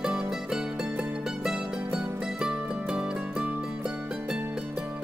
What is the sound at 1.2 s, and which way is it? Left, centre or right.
Music, centre.